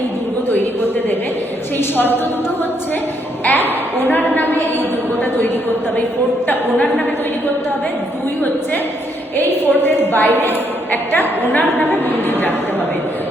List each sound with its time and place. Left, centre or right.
1.8 s a woman's voice: left
3.5 s a woman's voice: left
6.7 s a woman's voice: left
9.5 s a woman's voice: left